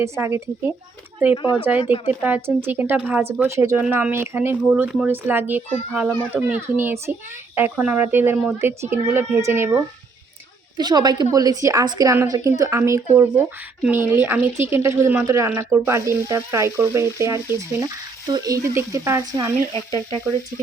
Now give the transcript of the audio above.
আগে থেকে। তো এই পর্যায়ে দেখতে পাচ্ছেন চিকেনটা ভাজবো, সেজন্য আমি এখানে হলুদ মরিচ লাগিয়ে খুব ভালো মতো মেখে নিয়েছি। এখন আমরা তেলের মধ্যে চিকেনগুলো ভেজে নেব। তো সবাইকে বলেছি আজকে রান্নাটা কিন্তু আমি করব, মেনলি আমি চিকেনটা শুধুমাত্র রান্না করব আর ডিমটা ফ্রাই করবো, এতে আর কিছুই না। তো এই যে দেখতে পাচ্ছেন আমি একটা একটা করে চিকেন।